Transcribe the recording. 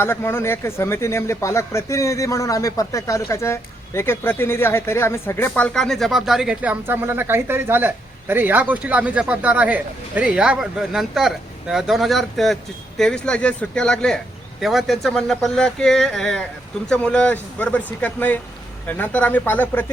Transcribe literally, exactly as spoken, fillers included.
पालक म्हणून एक समिती नेमली. पालक प्रतिनिधी म्हणून आम्ही प्रत्येक तालुक्याचे एक एक प्रतिनिधी आहे. तरी आम्ही सगळे पालकांनी जबाबदारी घेतली. आमच्या मुलांना काहीतरी झालं तरी या गोष्टीला आम्ही जबाबदार आहे. तरी या नंतर दोन हजार तेवीसला जे सुट्ट्या लागले तेव्हा त्यांचं म्हणणं पडलं की अ, तुमचं मुलं बरोबर शिकत नाही. नंतर आम्ही पालक प्रति.